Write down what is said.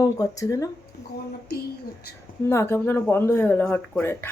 করছে কেন? না, কেমন যেন বন্ধ হয়ে গেল হট করে।